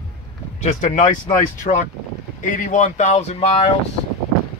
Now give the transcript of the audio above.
Just a nice, nice truck. 81,000 miles.